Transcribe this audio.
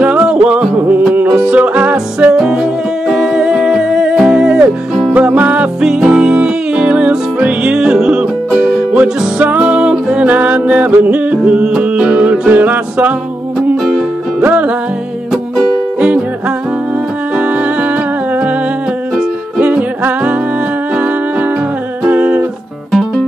No one, so I said, but my feelings for you were just something I never knew till I saw the light in your eyes, in your eyes.